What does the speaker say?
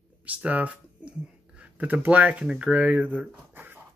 stuff. But the black and the gray are the